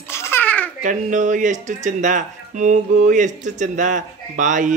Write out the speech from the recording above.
ಕಣ್ಣು ಎಷ್ಟು ಚಂದ, ಮೂಗು ಎಷ್ಟು ಚಂದ, ಬಾಯಿ.